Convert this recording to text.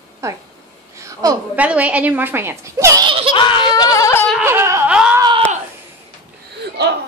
Alright. Oh, by the way, I didn't wash my hands.